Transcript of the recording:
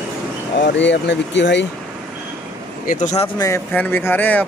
और ये अपने विक्की भाई, ये तो साथ में फैन भी खा रहे हैं।